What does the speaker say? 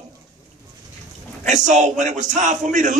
And so when it was time for me to